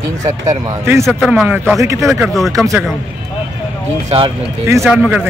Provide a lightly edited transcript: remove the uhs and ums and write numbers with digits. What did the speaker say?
370 मांग। 370 मांग रहे हैं, तो आखिर कितने तक कर दोगे कम से कम? 360 में। 360 में कर।